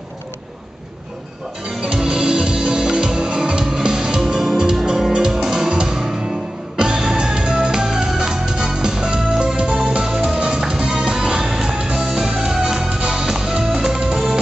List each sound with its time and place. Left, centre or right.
1.8 s music: right